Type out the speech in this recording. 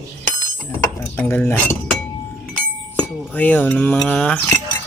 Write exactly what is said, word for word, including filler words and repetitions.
Tatanggal na. So ayun, ang mga.